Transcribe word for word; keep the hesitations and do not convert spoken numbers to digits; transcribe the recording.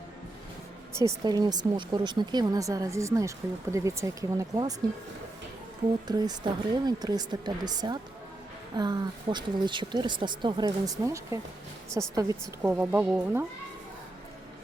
Ці стильні в смужку рушники, вони зараз зі знижкою. Подивіться, які вони класні. По триста гривень, триста п'ятдесят. Коштували чотириста, сто гривень знижки. Це сто відсотків бавовна.